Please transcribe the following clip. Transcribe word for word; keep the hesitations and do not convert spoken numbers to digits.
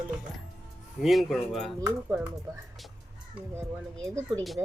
மீன் குழம்பா? மீன் குழம்புப்பா. நீ வேறு உனக்கு எது பிடிக்குதோ.